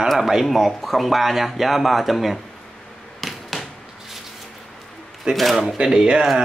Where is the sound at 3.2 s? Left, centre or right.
Centre.